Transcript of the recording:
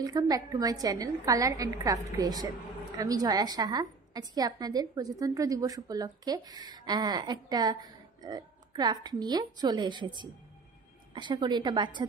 Welcome back to my channel Colour and Craft Creation. আমি জয়া সাহা। আজকে আপনাদের প্রজাতন্ত্র দিবস উপলক্ষে একটা ক্রাফট নিয়ে চলে এসেছি। আশা করি এটা বাচ্চা।